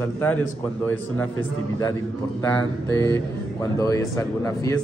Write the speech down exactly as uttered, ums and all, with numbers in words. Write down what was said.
Altares cuando es una festividad importante, cuando es alguna fiesta.